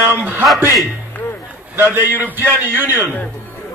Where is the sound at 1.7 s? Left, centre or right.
Right.